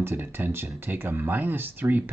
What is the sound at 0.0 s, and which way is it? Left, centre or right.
Speech, right.